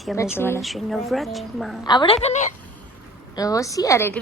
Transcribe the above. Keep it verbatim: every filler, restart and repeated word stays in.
અમે જવાના છીએ નવરાત્રીમાં. આવડે કે ને? હોશિયાર.